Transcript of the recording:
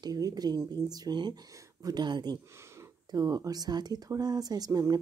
हुई green beans जो हैं वो डाल दी। तो और साथ ही थोड़ा सा इसमें हमने।